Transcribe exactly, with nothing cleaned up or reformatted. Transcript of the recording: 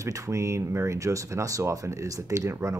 Between Mary and Joseph and us so often is that they didn't run